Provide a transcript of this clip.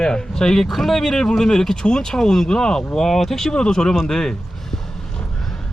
자, 이게 클레비를 부르면 이렇게 좋은 차가 오는구나. 와, 택시보다 더 저렴한데.